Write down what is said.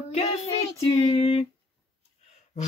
Que fais-tu?